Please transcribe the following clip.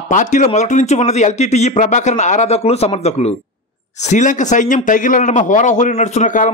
పార్టీలో మొదటి నుంచి ఉన్నది LTTE Prabhakaran ఆరాధకులు, సమర్థకులు. శ్రీలంక సైన్యం టైగర్ల నడుమ హోరాహోరీ నడుస్తున్న కాలం.